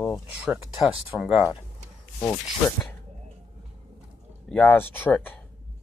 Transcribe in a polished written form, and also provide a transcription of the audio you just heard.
Little trick test from God. Little trick. Yah's trick.